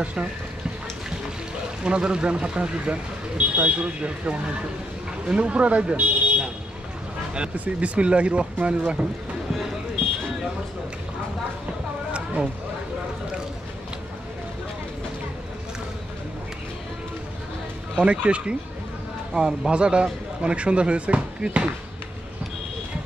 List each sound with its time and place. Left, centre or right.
0.0 s speech: right
1.9 s speech: centre
17.9 s speech: right